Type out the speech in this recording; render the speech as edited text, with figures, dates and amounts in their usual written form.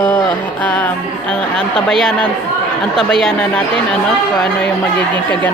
Antabayanan natin ano kung ano yung magiging kaganapan.